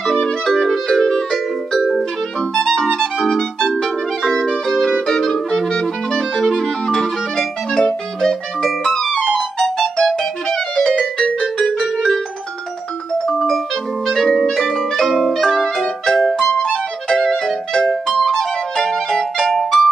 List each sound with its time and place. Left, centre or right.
0.5 s music: centre
2.5 s music: centre
5.7 s clarinet: centre
6.9 s music: centre; by 11.6 s left
11.6 s keyboard: centre
14.0 s music: centre
14.3 s music: centre
17.2 s music: centre